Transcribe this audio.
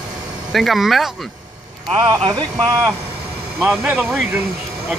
I think I'm melting. I think my nether regions are